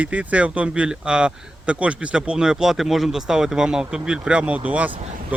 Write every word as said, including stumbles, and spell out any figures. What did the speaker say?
Цей автомобіль, а також після повної оплати можемо доставити вам автомобіль прямо до вас. До